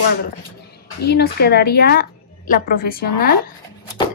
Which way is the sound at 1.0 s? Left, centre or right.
Left.